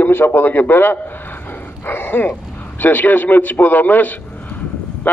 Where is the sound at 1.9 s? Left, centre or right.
Left.